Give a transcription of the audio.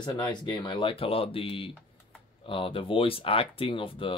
It's a nice game. I like a lot the voice acting of the